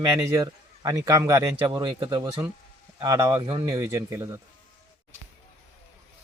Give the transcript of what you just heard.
Manager आणि कामगार यांच्याबरोबर एकत्र बसून आढावा घेऊन नियोजन केलं जातं.